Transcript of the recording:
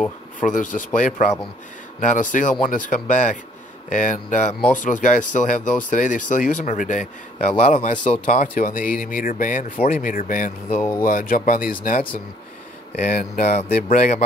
For this display problem. Not a single one has come back. And most of those guys still have those today. They still use them every day. A lot of them I still talk to on the 80-meter band or 40-meter band. They'll jump on these nets and they brag about.